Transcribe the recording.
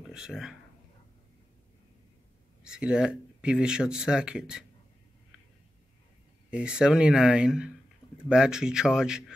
Yes, sir. See that? PV short circuit. A 79, the battery charge.